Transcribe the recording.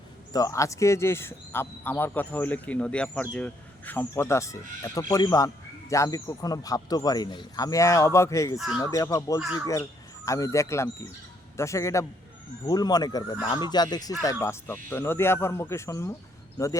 তো আজকে যে আমার কথা হইলো কি, নদী আফার যে সম্পদ আছে এত পরিমাণ যে আমি কখনো ভাবতে পারি নাই। আমি অবাক হয়ে গেছি, নদী আফা বলছি কি আর আমি দেখলাম কি। দর্শক, এটা ভুল মনে করবেন না, আমি যা দেখছি তাই বাস্তব। তো নদী আফার মুখে শুনবো। নদী।